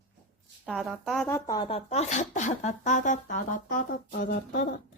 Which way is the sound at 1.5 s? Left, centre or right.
Centre.